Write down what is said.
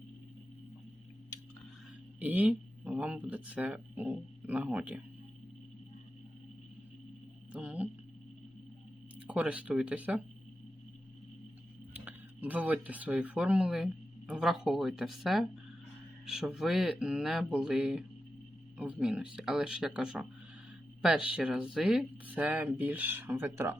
І вам буде це у нагоді. Тому користуйтеся, виводьте свої формули, враховуйте все, щоб ви не були в мінусі. Але ж я кажу, перші рази це більш витратно.